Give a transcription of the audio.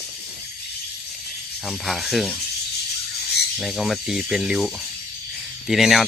ทำผ่าครึ่ง แล้วก็มาตีเป็นริ้ว ตีในแนว